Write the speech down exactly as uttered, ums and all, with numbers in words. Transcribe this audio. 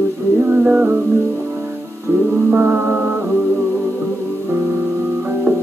Still love me tomorrow?